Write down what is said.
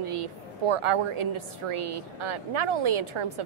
For our industry, not only in terms of